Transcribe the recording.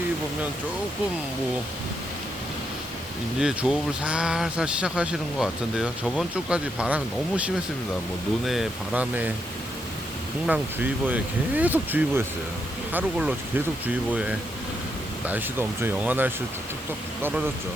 보면 조금 뭐 이제 조업을 살살 시작하시는 것 같은데요. 저번 주까지 바람이 너무 심했습니다. 뭐 논에 바람에 풍랑주의보에 계속 주의보였어요. 하루 걸러 계속 주의보에 날씨도 엄청 영하 날씨로 쭉쭉 떨어졌죠.